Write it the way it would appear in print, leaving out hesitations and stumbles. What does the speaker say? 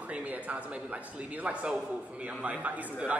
Creamy at times. It made me like sleepy. It's like soul food for me. I'm like, if I eat some good